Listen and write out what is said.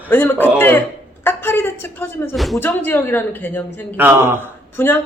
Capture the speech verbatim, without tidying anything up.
왜냐면 그때 딱 파리 대책 터지면서 조정지역이라는 개념이 생기고 아. 분양.